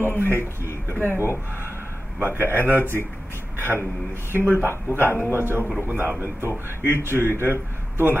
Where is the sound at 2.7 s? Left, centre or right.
Left.